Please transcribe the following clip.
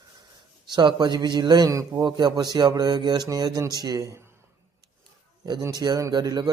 શાકભાજી બીજી લઈને પહોંચ્યા પછી આપણે ગેસની એજન્સીએ આવીને ગાડી લગાડી.